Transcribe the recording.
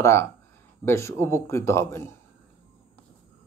তারা বেশ উপকৃত হবেন।